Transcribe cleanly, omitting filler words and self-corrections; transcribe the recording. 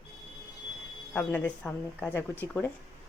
আপনাদের সামনে কাচাকুচি করে।